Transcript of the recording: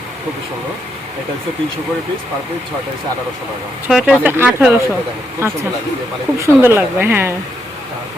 খুবই সুন্দর। এটা হচ্ছে 300 করে piece, per piece. ছয়টা হচ্ছে 1800 টাকা। ছয়টা হচ্ছে 1800। খুব সুন্দর লাগবে, হ্যাঁ।